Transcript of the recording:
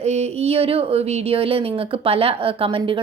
ഈ ഒരു വീഡിയോയിൽ നിങ്ങൾക്ക് പല കമൻറ്റുകൾ.